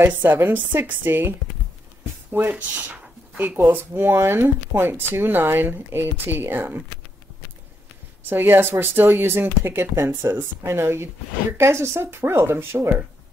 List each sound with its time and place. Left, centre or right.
0.0 s speech: right
2.3 s speech: centre
8.3 s speech: right